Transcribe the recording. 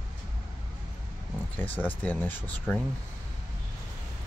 Okay, so that's the initial screen.